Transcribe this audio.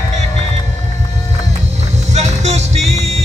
संतुष्टी.